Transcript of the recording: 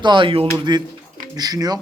Daha iyi olur diye düşünüyorum.